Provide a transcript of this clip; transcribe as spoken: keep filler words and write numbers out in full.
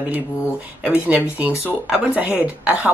Available, everything, everything. So I went ahead. I